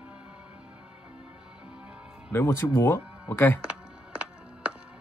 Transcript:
Lấy một chiếc búa. Ok.